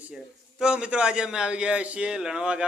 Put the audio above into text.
તો મિત્રો, આજે અમે આવી ગયા છીએ લણવા.